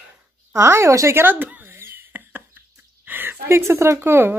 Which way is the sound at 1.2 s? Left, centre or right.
Right.